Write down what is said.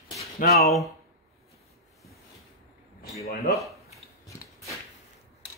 Now, be lined up.